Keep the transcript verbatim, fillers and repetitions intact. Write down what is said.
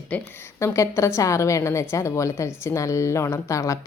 നമുക്ക് എത്ര ചാറ് വേണമെന്ന് വെച്ചാൽ അതുപോലെ തളിച്ച് നല്ലോണം തിളപ്പി.